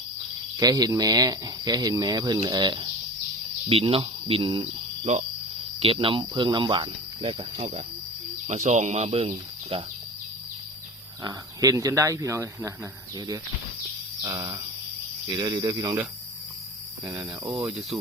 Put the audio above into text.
แค่เห็นแม้เพิ่นบินเนาะบินเลาะเก็บน้ำเพิ่งน้ำหวานแล้วก็เฮาก็ มาส่องมาเบิ่งก็ เห็นจนได้พี่น้องเอ้ยนะเดี๋ยว เดี๋ยวพี่น้องเด้อ นั่นๆโอ้ยจะซู